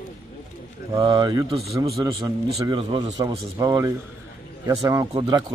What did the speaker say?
Pa jutros kad sam ustao, nisam bio raspoložen, slabo sam spavali. Ja sam ono ko Drakula.